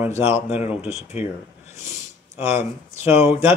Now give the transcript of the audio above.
Runs out, and then it'll disappear. So that's